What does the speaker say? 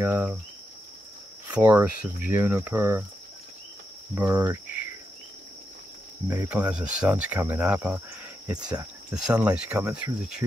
Of forests of juniper, birch, maple. As the sun's coming up, huh? It's the sunlight's coming through the trees.